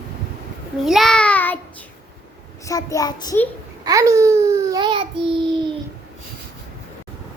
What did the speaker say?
মিলাজ, সাথে আছি আমি আয়াতি।